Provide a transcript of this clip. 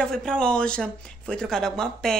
Já foi pra loja, foi trocada alguma peça.